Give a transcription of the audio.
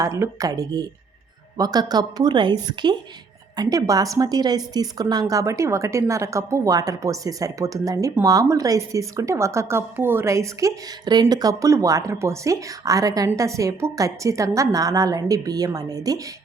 సార్లు కడిగి ఒక కప్పు రైస్కి, అంటే బాస్మతి రైస్ తీసుకున్నాం కాబట్టి 1.5 కప్పు వాటర్ పోస్తే సరిపోతుందండి. మామూలు రైస్ తీసుకుంటే ఒక కప్పు రైస్కి 2 కప్పులు వాటర్ పోసి అరగంట సేపు ఖచ్చితంగా నానాలండి బియ్యం అనేది.